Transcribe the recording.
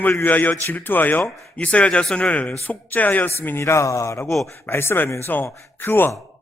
위하여 질투하여 이스라엘 자손을 속죄하였음이니라 라고 말씀하면서 그와